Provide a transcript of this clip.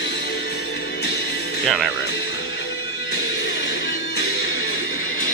Down that route.